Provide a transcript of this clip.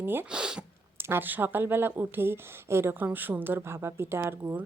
নিয়ে। আর সকালবেলা উঠেই এরকম সুন্দর ভাপা পিঠা আর গুড়।